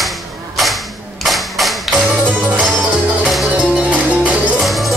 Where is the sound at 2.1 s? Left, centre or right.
Centre.